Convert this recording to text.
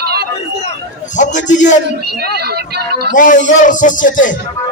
Xam nga jigéen moo yor société.